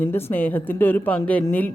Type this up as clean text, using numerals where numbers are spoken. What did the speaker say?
നിന്റെ സ്നേഹത്തിന്റെ ഒരു പങ്ക് എന്നിൽ.